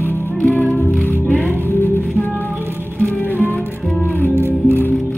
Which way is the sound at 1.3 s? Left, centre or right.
Left.